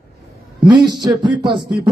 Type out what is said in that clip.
Niš će pripasti.